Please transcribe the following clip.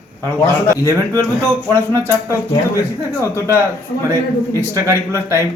পড়াশোনা 11-12-এ তো পড়াশোনার চাপটা অত্যন্ত বেশি থাকে, অতটা মানে extra curricular time.